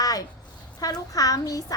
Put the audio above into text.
ถ้าลูกค้ามี